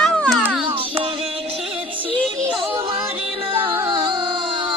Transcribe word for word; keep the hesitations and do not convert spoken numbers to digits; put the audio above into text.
লিখে রেখেছি তোমার নাম।